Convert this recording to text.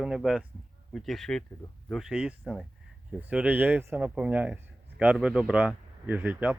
Небесний, утішителю, душі істини, що всюди є і все наповняєш, скарби добра і життя.